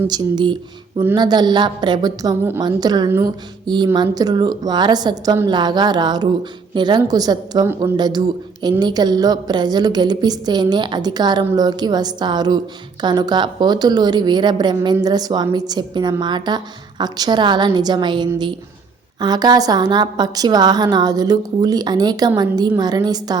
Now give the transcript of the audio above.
చింది. ఉన్నదల్లా ప్రభుత్వము, మంత్రులను. ఈ మంత్రులు వారసత్వంలాగా రారు. నిరంకుశత్వం ఉండదు. ఎన్నికల్లో ప్రజలు గెలిపిస్తేనే అధికారంలోకి వస్తారు. కనుక పోతులూరి వీరబ్రహ్మేంద్రస్వామి చెప్పిన మాట అక్షరాలా నిజమైంది. ఆకాశాన పక్షివాహనాదులు కూలి అనేకమంది మరణిస్తారు.